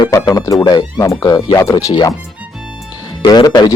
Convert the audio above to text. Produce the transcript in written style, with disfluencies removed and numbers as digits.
പട്ടണത്തിലൂടെ നമുക്ക് യാത്ര ചെയ്യാം. ഏറെ.